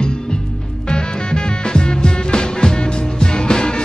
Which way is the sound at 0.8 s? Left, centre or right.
Left.